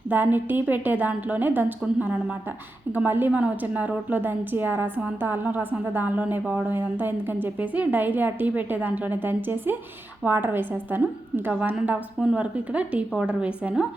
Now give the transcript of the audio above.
దాన్ని టీ పెట్టే దాంట్లోనే దంచుకుంటున్నాను అనమాట. ఇంకా మళ్ళీ మనం చిన్న రోట్లో దంచి ఆ రసం అంతా, అల్లం రసం అంతా దానిలోనే పోవడం ఇదంతా ఎందుకని చెప్పేసి డైలీ ఆ టీ పెట్టే దాంట్లోనే దంచేసి వాటర్ వేసేస్తాను. ఇంకా 1.5 స్పూన్ వరకు ఇక్కడ టీ పౌడర్ వేసాను.